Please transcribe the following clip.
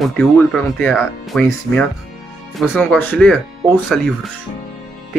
Conteúdo, para não ter conhecimento. Se você não gosta de ler, ouça livros.